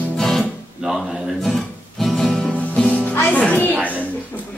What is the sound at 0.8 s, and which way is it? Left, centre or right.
Music, centre.